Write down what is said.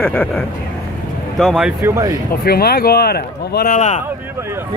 Toma aí, filma aí. Vou filmar agora. Vambora lá. Ao vivo aí, ó.